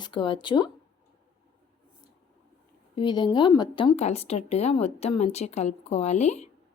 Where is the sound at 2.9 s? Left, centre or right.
Centre.